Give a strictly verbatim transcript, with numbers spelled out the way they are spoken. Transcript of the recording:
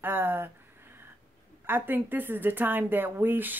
Uh, I think this is the time that we